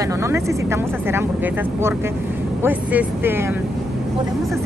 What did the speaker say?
Bueno, no necesitamos hacer hamburguesas porque, pues, podemos hacer.